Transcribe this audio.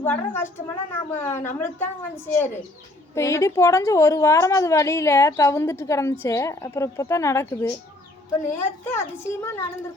படுற கஷ்டமெல்லாம் நம்மளுக்கு தாங்க வந்து சேரு. இப்போ இடுப்பு உடஞ்சி ஒரு வாரமாக அது வலியில் தவுந்துட்டு கிடந்துச்சு. அப்புறம் இப்போ தான் நடக்குது. இப்போ நேற்று அதிசயமாக நடந்திருக்கு.